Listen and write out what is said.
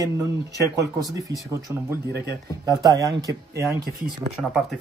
Non c'è qualcosa di fisico, ciò non vuol dire che in realtà è anche fisico, c'è una parte.